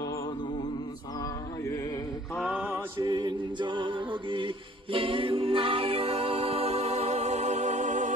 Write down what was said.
선운사에 가신 적이 있나요?